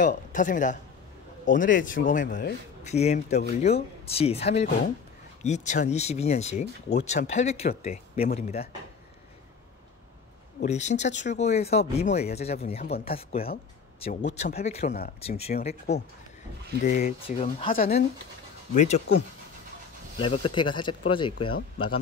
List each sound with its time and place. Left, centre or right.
0.0 s speech: left
10.6 s speech: left
17.7 s speech: left
20.2 s speech: centre